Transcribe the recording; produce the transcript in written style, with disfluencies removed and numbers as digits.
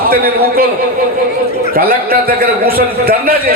నేను ఊకోను. కలెక్టర్ దగ్గర కూర్చొని ధర్నా.